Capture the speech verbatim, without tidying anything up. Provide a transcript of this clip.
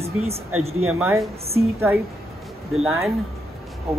S Bs, H D M I, C type, the LAN.